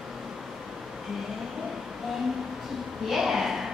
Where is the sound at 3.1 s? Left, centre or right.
Centre.